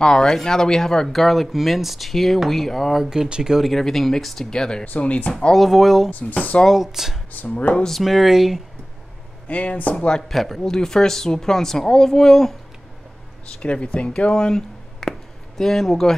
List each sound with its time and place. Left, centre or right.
0.0 s speech: centre
3.1 s speech: centre
3.7 s speech: centre
4.8 s speech: left
5.3 s speech: centre
5.6 s speech: centre
6.0 s speech: left
6.7 s speech: centre
7.3 s speech: left
7.9 s speech: centre
9.5 s speech: left
9.9 s speech: left
10.2 s speech: centre
13.5 s speech: left; by 16.2 s centre